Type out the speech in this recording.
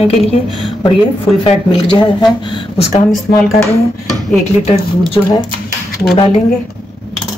के लिए। और ये full fat milk जो है उसका हम इस्तेमाल कर रहे हैं। 1 लीटर दूध जो है वो डालेंगे।